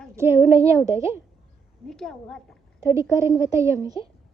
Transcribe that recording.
કેવું નહીં આવડે કે? થોડી કરીને બતાવીએ અમે કે.